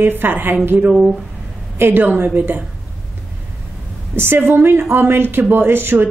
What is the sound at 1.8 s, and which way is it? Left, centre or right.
Speech, right.